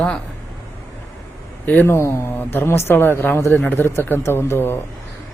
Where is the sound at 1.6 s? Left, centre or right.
Left.